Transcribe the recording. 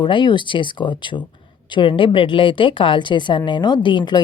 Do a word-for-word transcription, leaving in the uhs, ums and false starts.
కూడా యూస్ చేసుకోవచ్చు. చూడండి, బ్రెడ్లు అయితే కాల్ చేశాను నేను దీంట్లో.